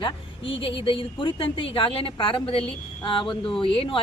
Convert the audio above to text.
ಈಗ ಇದು ಕುರಿತಂತೆ ಈಗಾಗಲೇ ಪ್ರಾರಂಭದಲ್ಲಿ ಒಂದು ಏನು.